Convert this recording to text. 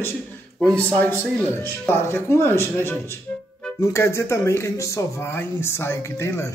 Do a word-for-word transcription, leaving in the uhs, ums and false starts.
Ou ensaio sem lanche. Claro que é com lanche, né, gente? Não quer dizer também que a gente só vai em ensaio que tem lanche.